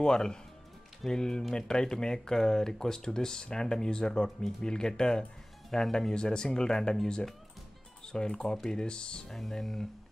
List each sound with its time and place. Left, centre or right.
0.0 s speech: centre
9.3 s speech: centre